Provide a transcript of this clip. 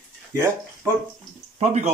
Yeah, but probably go.